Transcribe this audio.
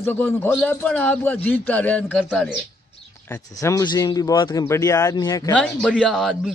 तो कोनी खोले, पण आपका जीतता रहे, करता रहे। अच्छा, शंभू सिंह भी बहुत बढ़िया आदमी है क्या? नहीं, बढ़िया आदमी।